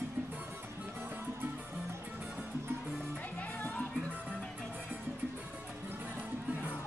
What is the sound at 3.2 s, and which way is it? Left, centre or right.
Music, left.